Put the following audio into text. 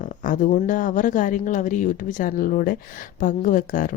അതുകൊണ്ട് അവരുടെ കാര്യങ്ങൾ അവർ യൂട്യൂബ് ചാനലിലൂടെ പങ്കുവെക്കാറുണ്ട്.